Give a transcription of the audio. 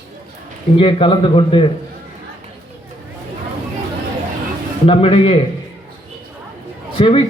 இங்கே கலந்து கொண்டு நம்மிடையே செவி.